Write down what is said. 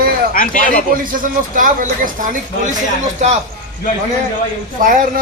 વાડી police સ્ટેશનનો staff, એટલે કે સ્થાનિક પોલીસ સ્ટેશનનો સ્ટાફ અને ફાયરના.